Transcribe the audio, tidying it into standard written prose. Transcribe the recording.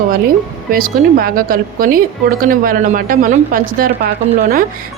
వేసుకొని బాగా కలుపుకొని ఉడకనివ్వాలన్నమాట. మనం పంచదార పాకంలోన.